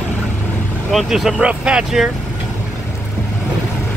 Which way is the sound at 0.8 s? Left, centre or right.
Centre.